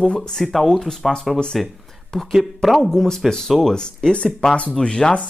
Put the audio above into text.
Vou citar outros passos para você. Porque para algumas pessoas, esse passo do já